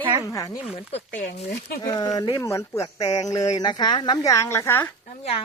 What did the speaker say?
นิ่มค่ะนิ่มเหมือนเปลือกแตงเลย เออนิ่มเหมือนเปลือกแตงเลยนะคะ น้ำยางล่ะคะ น้ำยาง